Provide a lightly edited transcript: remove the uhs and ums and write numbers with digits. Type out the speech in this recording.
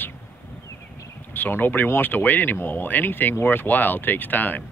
So nobody wants to wait anymore. Well, anything worthwhile takes time.